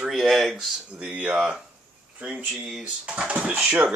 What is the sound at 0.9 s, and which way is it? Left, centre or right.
Speech, right.